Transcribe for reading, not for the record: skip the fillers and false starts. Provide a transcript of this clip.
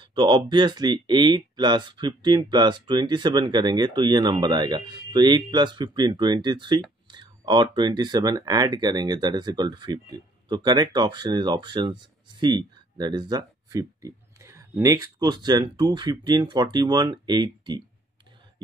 तो obviously 8 plus 15 plus 27 करेंगे तो ये नंबर आएगा। तो 8 प्लस 15 23 और 27 ऐड करेंगे, that is equal to 50। तो correct option is option C, that is the 50। Next question 2 15 41 80।